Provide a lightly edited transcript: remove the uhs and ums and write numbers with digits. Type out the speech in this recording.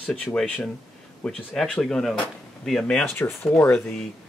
Situation, which is actually going to be a master for the